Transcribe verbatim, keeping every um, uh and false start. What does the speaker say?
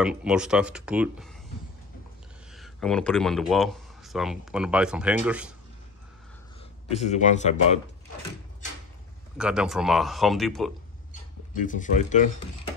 More stuff to put. I'm gonna put them on the wall. So I'm gonna buy some hangers. This is the ones I bought. Got them from uh, Home Depot. These ones right there.